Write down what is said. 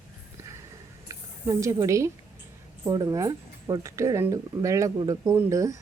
மஞ்சள் பொடி போடுங்க. போட்டுட்டு 2 வெள்ளை பூண்டு.